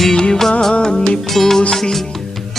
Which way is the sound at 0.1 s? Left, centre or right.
Left.